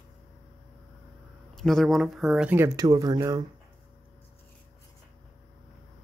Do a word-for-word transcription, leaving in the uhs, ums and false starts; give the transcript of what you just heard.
Another one of her. I think I have two of her now.